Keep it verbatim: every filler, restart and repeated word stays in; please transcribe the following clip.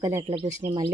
ఎట్లా పూసినాయి మళ్ళీ.